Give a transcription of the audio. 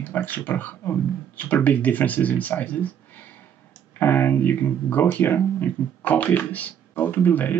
Like super, super big differences in sizes. And you can go here, you can copy this, go to BuildEdit.